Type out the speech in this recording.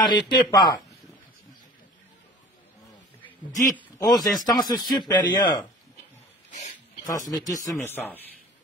N'arrêtez pas. Dites aux instances supérieures, transmettez ce message.